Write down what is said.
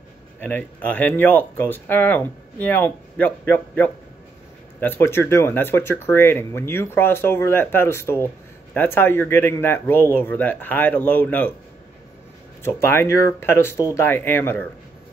And a hen yelp goes, oh, yelp, yep, yep, yep. That's what you're doing. That's what you're creating. When you cross over that pedestal, that's how you're getting that rollover, that high to low note. So find your pedestal diameter.